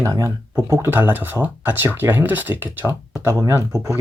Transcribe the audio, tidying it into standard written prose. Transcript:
나면 보폭도 달라져서 같이 걷기가 힘들 수도 있겠죠. 걷다 보면 보폭이